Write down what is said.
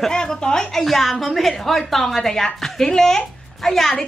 睇下個袋，哎呀，我咩嚟開檔啊？第日幾靚？哎呀，你。